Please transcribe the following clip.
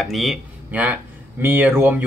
บนี้นะมีรวมอยู่